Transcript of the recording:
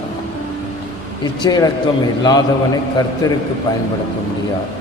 இச்சையடக்கம் இல்லாதவனை கர்த்தருக்கு பயன்படுத்த முடியாது.